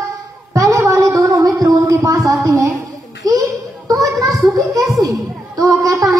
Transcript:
पहले वाले दोनों मित्र उनके पास आते हैं कि तुम इतना सुखी कैसे? तो वो कहता है।